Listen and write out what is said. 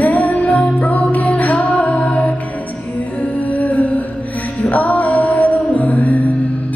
Mend my broken heart, 'cause you are the one.